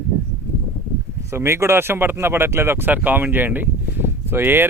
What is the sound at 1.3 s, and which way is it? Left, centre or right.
Speech, right.